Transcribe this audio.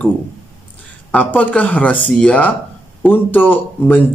Apakah rahsia untuk